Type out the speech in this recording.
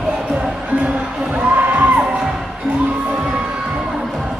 Bad girl, I know I am. I'm so hot, I need a fan. I don't wanna.